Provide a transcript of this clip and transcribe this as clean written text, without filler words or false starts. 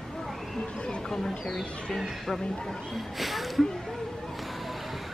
Thank you for the commentary, strange rubbing person.